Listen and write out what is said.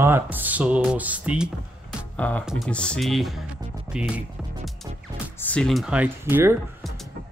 Not so steep. You can see the ceiling height here.